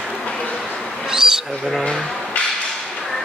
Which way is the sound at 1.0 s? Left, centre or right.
Centre.